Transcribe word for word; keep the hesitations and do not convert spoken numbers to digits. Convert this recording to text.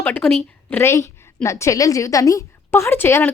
పట్టుకుని, రేయ్, నా చెల్లెల జీవితాన్ని పాడు చేయాలను.